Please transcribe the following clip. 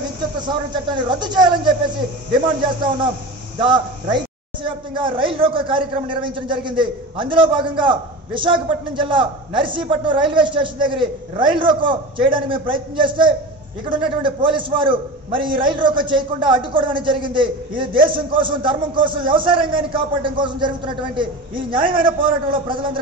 విద్యుత్ సవరణ చట్టాన్ని రద్దు చేయాలని చెప్పేసి డిమాండ్ చేస్తా ఉన్నాం. రైతు వ్యాప్తంగా రైలు రోకో కార్యక్రమం నిర్వహించడం జరిగింది. అందులో భాగంగా విశాఖపట్నం జిల్లా నర్సీపట్నం రైల్వే స్టేషన్ దగ్గర రైలు రోకో చేయడానికి మేము ప్రయత్నం చేస్తే ఇక్కడ ఉన్నటువంటి పోలీసు వారు మరి ఈ రైలు రోకో చేయకుండా అడ్డుకోవడం అనేది జరిగింది. ఇది దేశం కోసం, ధర్మం కోసం, వ్యవసాయ రంగాన్ని కాపాడడం కోసం జరుగుతున్నటువంటి ఈ న్యాయమైన పోరాటంలో ప్రజలందరూ.